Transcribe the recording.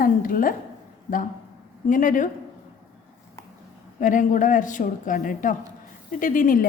സെൻറ്ററിൽ ഇതാ ഇങ്ങനൊരു വരയും കൂടെ വരച്ചു കൊടുക്കുകയാണ് കേട്ടോ. എന്നിട്ട് ഇതിനില്ലേ.